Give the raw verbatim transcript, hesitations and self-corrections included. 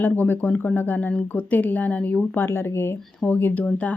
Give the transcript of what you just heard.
ಪಾರ್ಲರ್ಗೆ ಹೋಗ್ಬೇಕು ಅಂದ್ಕೊಂಡಾಗ ನನಗೆ ಗೊತ್ತಿರಲಿಲ್ಲ ನಾನು ಇವಳ ಪಾರ್ಲರ್ಗೆ ಹೋಗಿದ್ದು ಅಂತ.